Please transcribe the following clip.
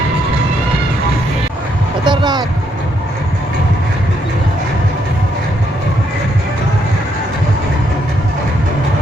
खतरनाक.